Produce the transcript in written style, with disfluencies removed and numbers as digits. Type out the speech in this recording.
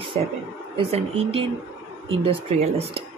Is an Indian industrialist.